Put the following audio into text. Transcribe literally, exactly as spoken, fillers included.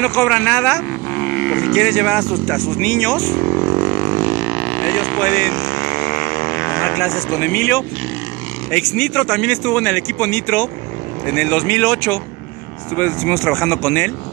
No cobra nada, por si quieres llevar a sus, a sus niños. Ellos pueden tomar clases con Emilio. Ex Nitro también estuvo en el equipo Nitro en el dos mil ocho. Estuve, estuvimos trabajando con él.